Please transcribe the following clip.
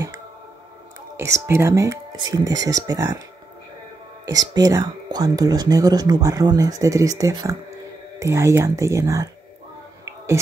Espérame sin desesperar. Espera cuando los negros nubarrones de tristeza te hayan de llenar.